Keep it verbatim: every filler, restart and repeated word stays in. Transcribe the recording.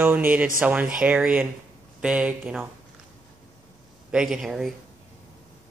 Needed someone hairy and big, you know, big and hairy.